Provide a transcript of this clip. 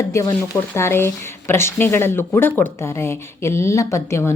ಪದ್ಯವನ್ನು ಕೊಡ್ತಾರೆ, ಪ್ರಶ್ನೆಗಳಲ್ಲೂ ಕೂಡ ಕೊಡ್ತಾರೆ. ಎಲ್ಲ ಪದ್ಯವನ್ನು.